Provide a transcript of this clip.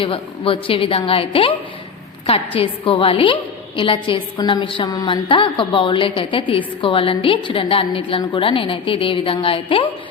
వచ్చే విధంగా అయితే కట్ చేసుకోవాలి. ఇలా చేసుకున్న మిశ్రమం అంతా ఒక బౌల్లోకి అయితే తీసుకోవాలండి. చూడండి, అన్నిట్లను కూడా నేనైతే ఇదే విధంగా అయితే